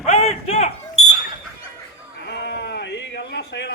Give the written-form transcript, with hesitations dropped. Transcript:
ಈಗೆಲ್ಲ ಸೈಡ್.